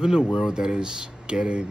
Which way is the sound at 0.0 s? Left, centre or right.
Right.